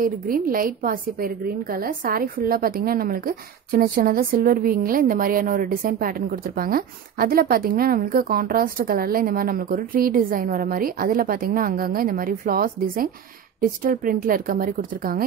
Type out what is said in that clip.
Green, light பாசிப்பயிறு green colour. Sorry ஃபுல்லாக பார்த்தீங்கன்னா நம்மளுக்கு சின்ன சின்னதாக சில்வர் வீங்கில் இந்த மாதிரியான ஒரு டிசைன் பேட்டர்ன் கொடுத்துருப்பாங்க. அதில் பார்த்தீங்கன்னா நம்மளுக்கு கான்ட்ராஸ்ட் கலரில் இந்த மாதிரி நம்மளுக்கு ஒரு ட்ரீ டிசைன் வர மாதிரி, அதில் பார்த்தீங்கன்னா அங்கங்கே இந்த மாதிரி flowers design digital பிரிண்ட்ல இருக்க மாதிரி கொடுத்துருக்காங்க.